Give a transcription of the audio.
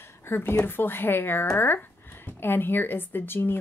Her beautiful hair. And here is the Genie.